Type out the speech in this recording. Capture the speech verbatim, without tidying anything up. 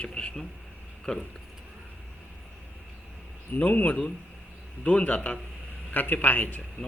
प्रश्न करू. नऊमधून दोन जातात का ते पाहायचं. नऊ.